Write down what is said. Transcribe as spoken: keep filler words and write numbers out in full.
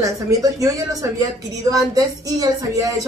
Lanzamientos yo ya los había adquirido antes y ya les había hecho.